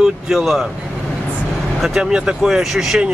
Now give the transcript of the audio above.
Дела. Хотя мне такое ощущение,